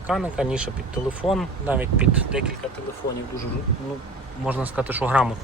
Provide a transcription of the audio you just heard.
Каника, ніша під телефон, навіть під декілька телефонів, дуже, ну, можна сказати, що грамотно.